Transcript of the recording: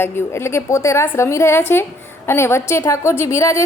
લાગ્યું. એટલે કે પોતે રાસ રમી રહ્યા છે અને વચ્ચે ઠાકોરજી બિરાજે.